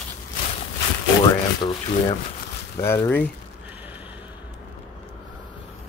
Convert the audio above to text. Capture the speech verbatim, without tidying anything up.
four amp or two amp battery.